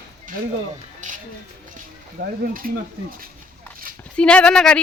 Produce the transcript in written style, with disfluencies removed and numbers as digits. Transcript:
গাড়ি ধরে কি মারছি? চিনা জানা গাড়ি।